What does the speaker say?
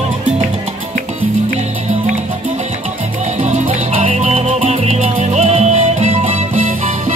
Ay, mano para arriba de nuevo.